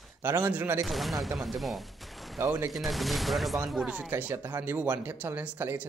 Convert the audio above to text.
Darangan jringnade kal·angna gita man·jamo. Da·o indakemna gni koranoba angan body shoot ka·e siataha, indiba one tap challenge kal·engachim.